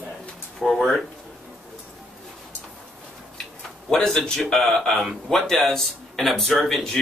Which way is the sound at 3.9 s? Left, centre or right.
Centre.